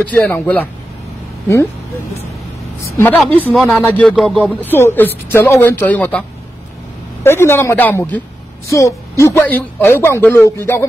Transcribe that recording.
Ya na ngwela. Madam, isi na ọ na-anaghị ego ọgọ ọbụla, so chere o wee nchọ ịghọta ego nara madam gị, so ikwe ịgwa ngwele okwu ị gakwa.